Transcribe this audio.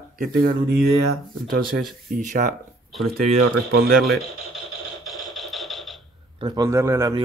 Que tengan una idea, entonces, y ya con este video responderle al amigo.